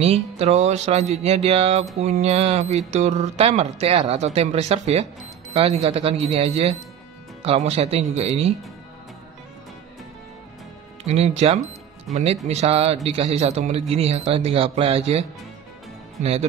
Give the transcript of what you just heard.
Ini terus selanjutnya dia punya fitur timer TR atau time reserve ya. Kalian dikatakan gini aja. Kalau mau setting juga ini jam, menit, misal dikasih 1 menit gini ya, kalian tinggal play aja. Nah, itu.